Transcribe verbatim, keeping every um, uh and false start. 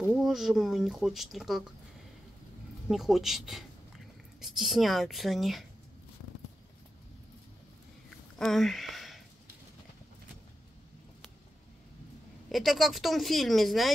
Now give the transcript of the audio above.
Боже мой, не хочет никак. Не хочет. Стесняются они. А. Это как в том фильме, знаете.